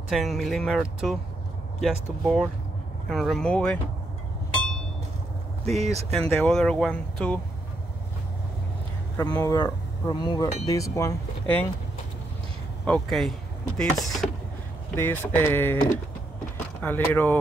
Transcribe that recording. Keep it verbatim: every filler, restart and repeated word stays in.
ten millimeter too, just to bore and remove it. This and the other one too. Remove, remove this one, and okay, this, this uh, a little.